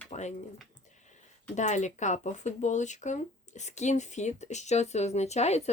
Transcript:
Пані. Далі капа футболочка. Skin Fit. Що це означає? Це